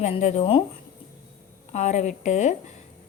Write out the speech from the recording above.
வெந்ததும் ஆற விட்டு.